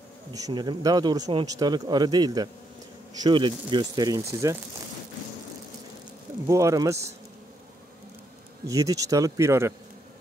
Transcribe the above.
Düşünelim. Daha doğrusu 10 çıtalık arı değil de şöyle göstereyim size. Bu arımız 7 çıtalık bir arı.